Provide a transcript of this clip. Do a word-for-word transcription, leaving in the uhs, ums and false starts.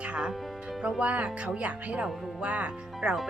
คะ เพราะว่าเขาอยากให้เรารู้ว่าเรา